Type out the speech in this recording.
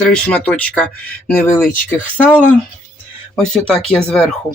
Три шматочка невеличких сала. Ось отак я зверху.